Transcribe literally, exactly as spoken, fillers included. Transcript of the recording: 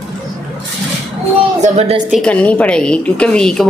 ज़बरदस्ती करनी पड़ेगी क्योंकि वीक।